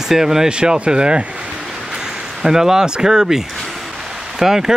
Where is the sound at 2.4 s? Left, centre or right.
Centre.